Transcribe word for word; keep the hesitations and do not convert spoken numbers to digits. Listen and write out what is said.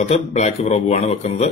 Black പ്രോബുമാണ് വെക്കുന്നത്.